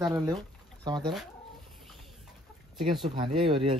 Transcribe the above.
ल्याऊ समातेर। चिकन सुप खाने यही हो रियल।